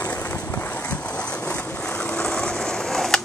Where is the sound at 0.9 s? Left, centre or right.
Left.